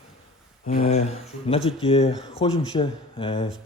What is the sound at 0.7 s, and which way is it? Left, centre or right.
A man's voice, left.